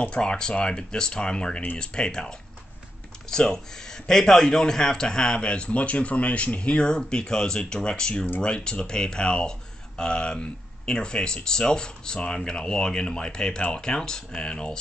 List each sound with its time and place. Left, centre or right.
0.0 s speech: left